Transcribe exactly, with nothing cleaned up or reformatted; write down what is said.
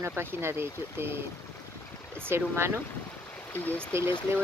Una página de, de Ser Humano y este, les leo.